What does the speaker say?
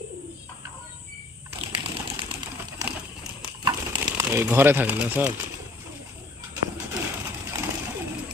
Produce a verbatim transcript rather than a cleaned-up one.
ওই ঘরে থাকে না সব?